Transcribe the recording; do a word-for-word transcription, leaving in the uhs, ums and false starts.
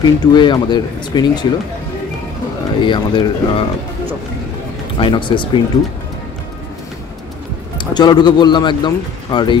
Screen টুয়ে আমাদের screening ছিল, এই আমাদের আইনক্সের স্ক্রিন টু। চলো ঢুকে পড়লাম একদম। আর এই।